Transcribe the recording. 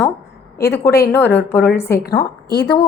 இது கூட இன்னும் ஒரு பொருள் சேர்க்கணும். இதுவும்.